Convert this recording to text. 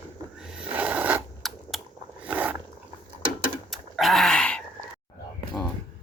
Oh.